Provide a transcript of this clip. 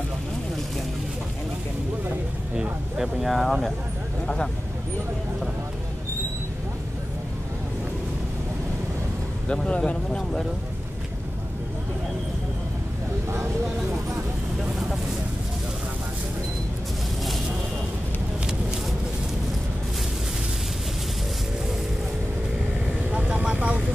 Iya, kayak punya Om ya? Pasang. Iya. Udah masuk, Kalau minuman yang baru. Udah mantap. Kacamata.